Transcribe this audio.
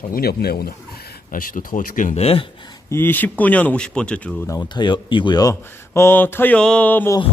운이 없네요, 오늘. 날씨도 더워 죽겠는데. 이 19년 50번째 주 나온 타이어이고요. 타이어 뭐.